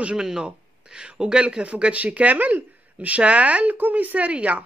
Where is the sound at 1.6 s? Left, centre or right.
Right.